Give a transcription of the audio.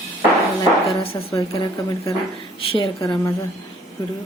Like करा, subscribe करा, comment करा, शेअर करा माझा व्हिडिओ.